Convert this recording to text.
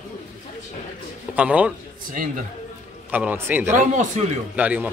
القمرون 90 درهم. قمرون 90 درهم. promotion اليوم. لا اليوم.